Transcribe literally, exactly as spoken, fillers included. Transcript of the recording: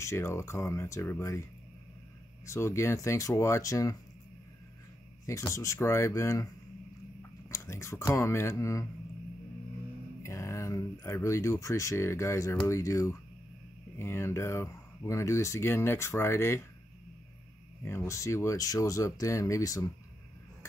Appreciate all the comments, everybody. So again, thanks for watching. Thanks for subscribing. Thanks for commenting. And I really do appreciate it, guys. I really do. And uh, we're gonna do this again next Friday. And we'll see what shows up then. Maybe some